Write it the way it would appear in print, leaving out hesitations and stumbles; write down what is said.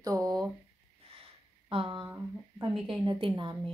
Ito, pamigay na din namin.